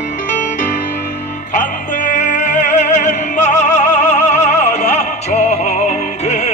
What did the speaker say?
간대마다.